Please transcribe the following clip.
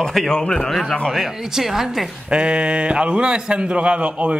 Yo, hombre, también se ha jodido. He dicho yo antes. ¿Alguna vez se han drogado o bebido?